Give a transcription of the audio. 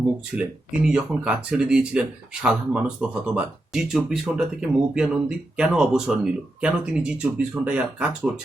মুখ ছিলেন। তিনি যখন কাজ ছেড়ে দিয়েছিলেন, সাধারণ মানুষ তো হতবাক। জি 24 ঘন্টা থেকে মৌপিয়া নন্দী কেন অবসর নিল, কেন তিনি জি 24 ঘন্টায় আর কাজ করছেন?